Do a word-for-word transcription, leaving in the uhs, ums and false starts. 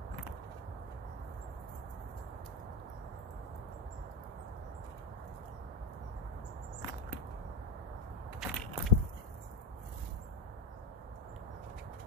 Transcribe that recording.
(no speech)